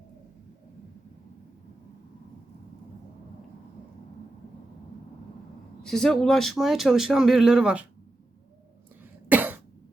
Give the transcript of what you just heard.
Size ulaşmaya çalışan birileri var.